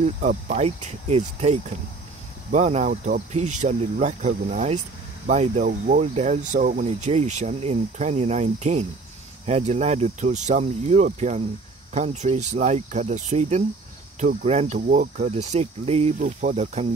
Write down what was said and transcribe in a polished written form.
A bite is taken. Burnout, officially recognized by the World Health Organization in 2019, has led to some European countries like Sweden to grant workers sick leave for the